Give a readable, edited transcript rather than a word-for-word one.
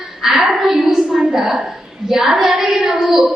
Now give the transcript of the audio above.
ಆ್ಯಪ್ನ ಯೂಸ್ ಮಾಡ್ತಾ ಯಾರ್ಯಾರಿಗೆ ನಾವು.